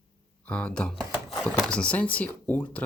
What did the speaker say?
Да. Тут написано Sensi Ultra.